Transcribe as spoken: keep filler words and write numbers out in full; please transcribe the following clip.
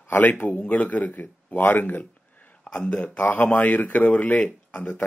அழைப்பு உங்களுக்கு இருக்கு, வாருங்கள். அந்த தாகமாயிருக்கிறவர்களே அந்த.